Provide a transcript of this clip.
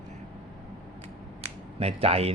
ในใจ